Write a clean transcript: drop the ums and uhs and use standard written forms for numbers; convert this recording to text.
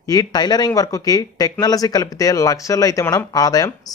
ఈ టైలరింగ్ వర్క్కి టెక్నాలజీ కలిపితే లక్షల్లో అయితే మనం ఆదాయం.